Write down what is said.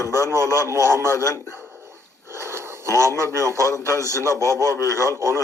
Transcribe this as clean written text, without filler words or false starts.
Ben olan Muhammed'in Muhammed bin parantez içinde baba büyük onun.